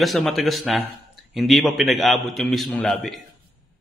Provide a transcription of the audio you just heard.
Matigas na matigas na, hindi pa pinag-abot yung mismong labi.